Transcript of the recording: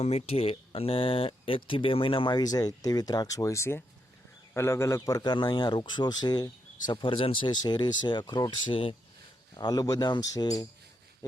મીઠી અને 1થી 2 મહિનામાં આવી જાય તેવી દ્રાક્ષ હોય છે. અલગ અલગ પ્રકારના અહીંયા વૃક્ષો છે, સફરજન છે, શેરી છે, અખરોટ છે, આલુ બદામ છે.